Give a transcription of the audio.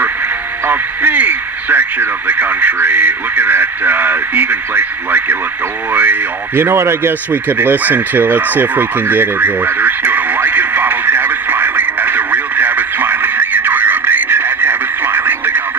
A big section of the country, looking at even places like Illinois. You know what I guess we could listen to? Let's see if we can get it here. Go to like and follow Tavis Smiley at The Real Tavis Smiley and get Twitter updates at Tavis Smiley. The